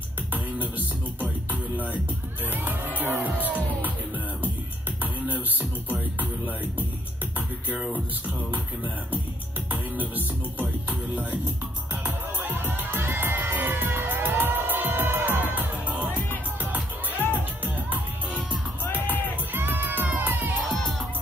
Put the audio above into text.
They ain't never seen nobody do it like. Yeah, every girl in this club looking at me. They ain't never seen nobody do it like me. Every girl in this club looking at me. They ain't never seen nobody do it like.